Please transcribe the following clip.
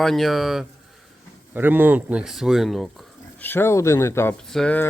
Ремонтних свинок. Ще один етап — це